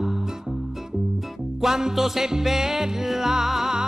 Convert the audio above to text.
Quanto sei bella.